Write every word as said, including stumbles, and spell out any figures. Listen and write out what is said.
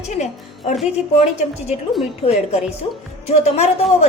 છે ને અડધીથી પોણી ચમચી જેટલું મીઠું એડ કરીશું. જો તમારો તવો